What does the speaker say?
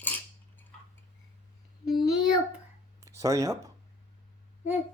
Ne yap? Sen yap.